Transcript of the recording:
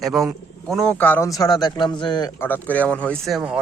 এবং কোনো কারণ ছাড়া দেখলাম যে হঠাৎ করে এমন হয়েছে। এবং।